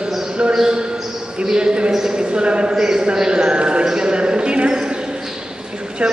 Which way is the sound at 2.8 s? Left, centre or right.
Centre.